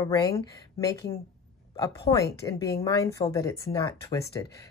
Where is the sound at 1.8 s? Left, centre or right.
Centre.